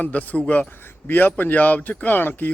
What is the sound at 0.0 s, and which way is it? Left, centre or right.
Speech, left.